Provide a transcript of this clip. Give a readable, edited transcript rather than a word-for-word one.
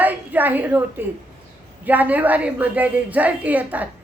जाहीर होतील. जानेवारीमध्ये रिझल्ट येतात.